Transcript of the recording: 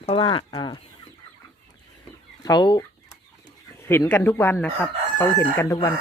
เพราะว่า เขา เห็นกันทุกวันนะครับเขาเห็นกันทุกวัน